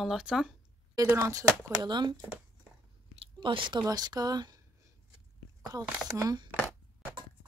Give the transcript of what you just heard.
Allah'tan. Deodorantı koyalım. Başka başka kalsın.